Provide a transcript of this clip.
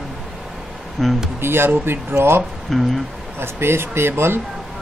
DROP drop space table।